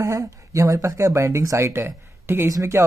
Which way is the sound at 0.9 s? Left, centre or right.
Right.